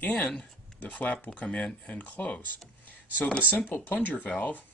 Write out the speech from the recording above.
In, the flap will come in and close. So the simple plunger valve.